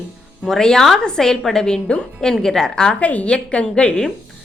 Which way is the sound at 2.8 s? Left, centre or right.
Left.